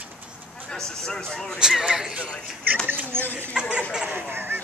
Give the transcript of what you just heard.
Chris is so slow to get off that I should just.